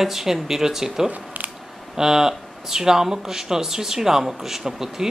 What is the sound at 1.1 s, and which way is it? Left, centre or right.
Camera, right.